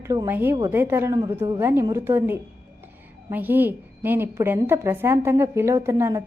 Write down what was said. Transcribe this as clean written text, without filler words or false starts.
మహి ఉదయ్ తలను మృదువుగా నిమురుతోంది. మహి, నేను ఇప్పుడెంత ప్రశాంతంగా ఫీల్ అవుతున్నానో.